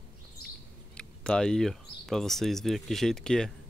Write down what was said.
Tá aí, ó, pra vocês verem que jeito que é.